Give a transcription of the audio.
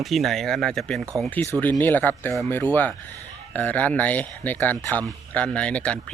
ที่ไหนก็น่าจะเป็นของที่สุรินทร์นี่แหละครับ แต่ไม่รู้ว่า ร้านไหนในการทำร้านไหนในการผลิต